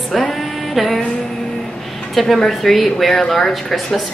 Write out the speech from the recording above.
Sweater. Tip number 3, wear a large Christmas